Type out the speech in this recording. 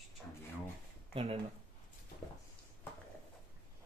No. No.